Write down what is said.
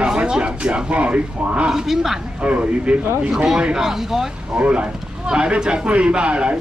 我一人一人看予你看哈。鱼平板。哦，鱼平板，2块啦。 2块。好来，来欲食过鱼肉来。